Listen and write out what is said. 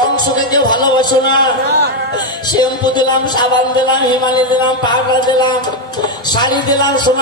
কংসকে কেউ ভালোবাসো না। শ্যাম্পু দিলাম, সাবান দিলাম, হিমালয় দিলাম, পাউডার দিলাম, শাড়ি দিলাম, সোনা।